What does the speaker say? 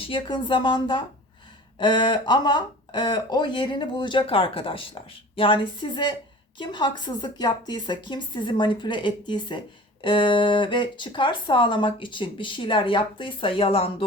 Yakın zamanda ama o yerini bulacak arkadaşlar. Yani size kim haksızlık yaptıysa, kim sizi manipüle ettiyse ve çıkar sağlamak için bir şeyler yaptıysa yalan.